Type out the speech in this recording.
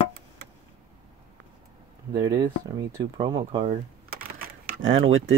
There it is, our Mewtwo promo card. And with